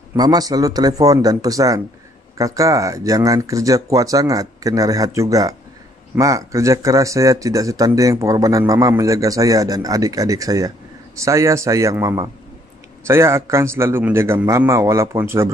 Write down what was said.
Mama selalu telefon dan pesan, "Kakak, jangan kerja kuat sangat, kena rehat juga." Mak, kerja keras saya tidak setanding pengorbanan Mama menjaga saya dan adik-adik saya. Saya sayang Mama. Saya akan selalu menjaga Mama walaupun sudah.